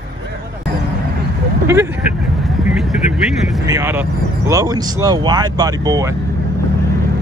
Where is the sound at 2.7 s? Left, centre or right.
Centre.